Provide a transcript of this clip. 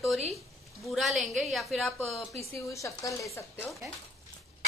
कटोरी बूरा लेंगे या फिर आप पीसी हुई शक्कर ले सकते हो।